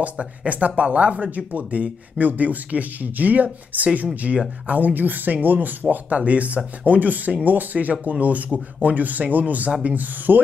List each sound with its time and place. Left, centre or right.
0.0 s speech: right